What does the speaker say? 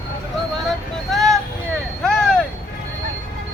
Bharat Mata.